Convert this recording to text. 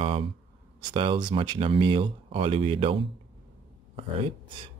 styles matching a male all the way down. All right.